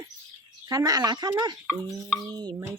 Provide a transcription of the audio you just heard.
คันมาอะไรคันมาอุ้ยไม่